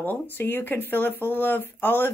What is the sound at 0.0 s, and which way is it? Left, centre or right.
A woman's voice, left.